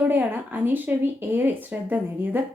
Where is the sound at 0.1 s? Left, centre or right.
Right.